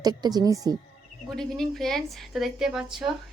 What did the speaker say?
প্রত্যেকটা জিনিসই। Good evening friends, তো দেখতে পাচ্ছ।